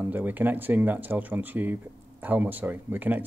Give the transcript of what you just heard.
And we're connecting that Teltron tube, we're connecting